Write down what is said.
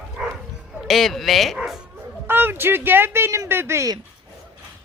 Evet. Avcı gel benim bebeğim.